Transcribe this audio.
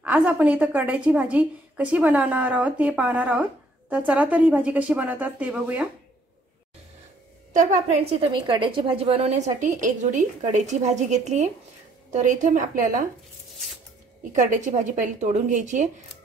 आज आपण इथं करड्याची भाजी कशी बनवणार आहोत ते पाहणार आहोत. तर चला तर ही भाजी कशी बनवतात ते बघूया. तर पहा फ्रेंड्स, इथं मी करड्याची भाजी बनवण्यासाठी एक जोडी करड्याची भाजी घेतली आहे. तर इथं मी आपल्याला ही करड्याची भाजी पहिले तोडून घ्यायची आहे.